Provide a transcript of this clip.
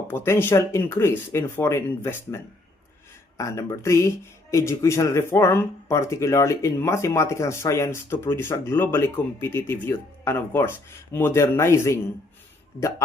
Potential increase in foreign investment. And number three, educational reform, particularly in mathematics and science, to produce a globally competitive youth. And of course, modernizing the